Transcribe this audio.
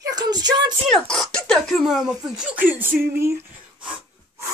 Here comes John Cena. Get that camera out of my face. You can't see me.